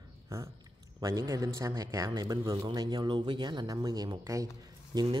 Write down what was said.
Đó. Và những cây linh sam hạt gạo này bên vườn con đang giao lưu với giá là 50.000 một cây. Nhưng nếu